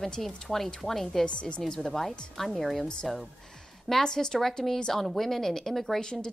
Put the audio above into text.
17th, 2020. This is News with a Bite. I'm Miriam Sobh. Mass hysterectomies on women in immigration